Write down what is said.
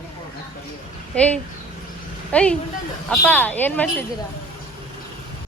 ಏಯ್ ಏಯ್ ಅಪ್ಪ, ಏನು ಮಾಡ್ತಿದ್ದೀರಾ?